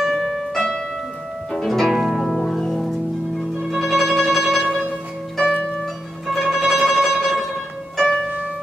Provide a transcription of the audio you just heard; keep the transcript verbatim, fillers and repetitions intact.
(no speech)